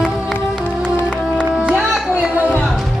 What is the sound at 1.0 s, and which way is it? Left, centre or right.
Music, centre.